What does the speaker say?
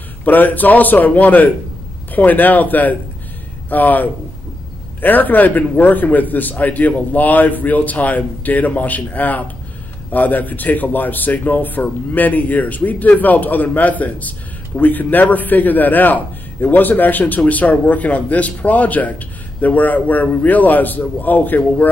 But it's also, I want to point out that Eric and I have been working with this idea of a live, real-time datamoshing app that could take a live signal for many years. We developed other methods, but we could never figure that out. It wasn't actually until we started working on this project that where we realized that, okay, well, we're